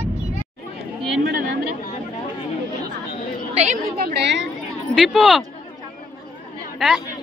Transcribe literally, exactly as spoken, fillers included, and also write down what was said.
ಏನ್ ಮಾಡೋಣ ಅಂದ್ರೆ ಟೈಮ್ ದೀಪು.